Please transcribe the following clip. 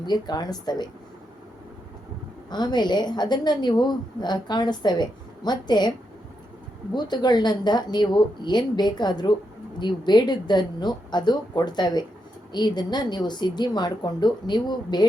ನಿಮಗೆ ಕಾಣಿಸ್ತವೆ. ಆಮೇಲೆ ಅದನ್ನು ನೀವು ಕಾಣಿಸ್ತವೆ. ಮತ್ತು ಭೂತಗಳಿಂದ ನೀವು ಏನು ಬೇಕಾದರೂ ನೀವು ಬೇಡಿದ್ದನ್ನು ಅದು ಕೊಡ್ತವೆ. ಇದನ್ನು ನೀವು ಸಿದ್ಧಿ ಮಾಡಿಕೊಂಡು ನೀವು.